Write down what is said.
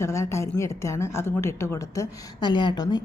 ചെറുതായിട്ട് അരിഞ്ഞെടുത്തതാണ്, അതും കൂടി ഇട്ട് കൊടുത്ത് നല്ലതായിട്ടൊന്ന്